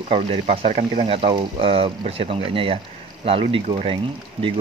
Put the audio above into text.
Kalau dari pasar kan kita nggak tahu bersih atau enggaknya ya. Lalu digoreng.